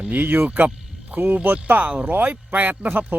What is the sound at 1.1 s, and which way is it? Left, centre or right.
Speech, right.